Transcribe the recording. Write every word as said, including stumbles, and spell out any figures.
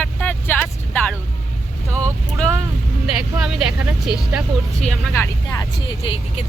Just দারুণ। তো পুরো দেখো, আমি দেখানোর চেষ্টা করছি। আমরা গাড়িতে আছি, এই যে এইদিকে।